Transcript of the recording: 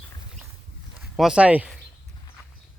มอไซค์